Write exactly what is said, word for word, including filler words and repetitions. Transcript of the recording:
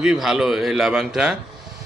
খুবই ভালো এই লাবাংটা।